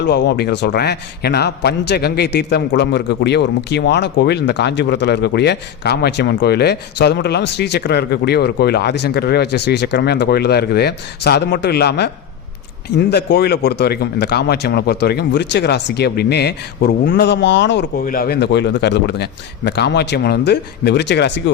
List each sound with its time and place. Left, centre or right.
0.1 s a man's voice: left